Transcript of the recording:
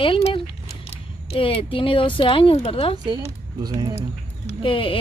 Elmer tiene 12 años, ¿verdad? Sí. 12 años. Sí.